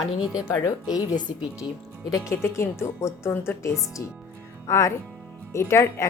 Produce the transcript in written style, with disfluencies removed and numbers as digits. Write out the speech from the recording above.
বানিয়ে নিতে পারো এই রেসিপিটি। এটা খেতে কিন্তু অত্যন্ত টেস্টি। আর এটার